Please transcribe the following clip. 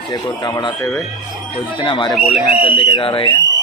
एक और कांवड़ आते हुए, तो जितने हमारे बोले हैं जल लेके जा रहे हैं।